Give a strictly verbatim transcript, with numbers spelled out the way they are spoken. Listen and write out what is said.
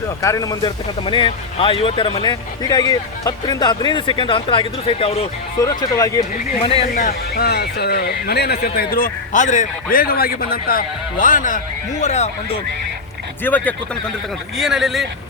ಕಾರಿನ ಮುಂದೆ ಇರ್ತಕ್ಕಂಥ ಮನೆ ಆ ಯುವತಿಯರ ಮನೆ. ಹೀಗಾಗಿ ಹತ್ತರಿಂದ ಹದಿನೈದು ಸೆಕೆಂಡ್ ಅಂತರ ಆಗಿದ್ರು ಸಹಿತ ಅವರು ಸುರಕ್ಷಿತವಾಗಿ ಮನೆಯನ್ನ ಆ, ಸ- ಮನೆಯನ್ನ ಸೇರ್ತಾ ಇದ್ರು. ಆದರೆ ವೇಗವಾಗಿ ಬಂದಂಥ ವಾಹನ ಮೂವರ ಒಂದು ಜೀವಕ್ಕೆ ಕುತ್ತನ್ನು ತಂದಿರ್ತಕ್ಕಂಥ ಈ ಹಿನ್ನೆಲೆಯಲ್ಲಿ.